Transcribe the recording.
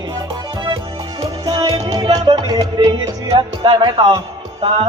ดวงใจพี่ได้บ่มีกรีเชียได้ไหมต่อตา